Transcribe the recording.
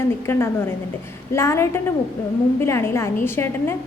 നിൽക്കണ്ടെന്ന് പറയുന്നുണ്ട്. ലാലേട്ടന്റെ മുമ്പിലാണെങ്കിൽ അനീഷേട്ടനെ